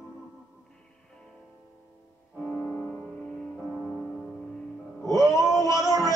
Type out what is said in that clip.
Oh, what a